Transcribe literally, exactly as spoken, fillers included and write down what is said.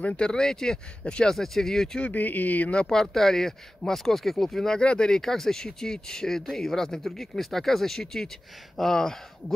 В интернете, в частности в Ютубе и на портале «Московский клуб виноградарей», как защитить, да и в разных других местах, как защитить а,